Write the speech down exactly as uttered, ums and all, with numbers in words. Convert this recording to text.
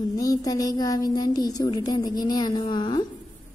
ඔන්න ඊතලේ ගාව ඉඳන් ටීචර් උඩට ඇඳගෙන යනවා.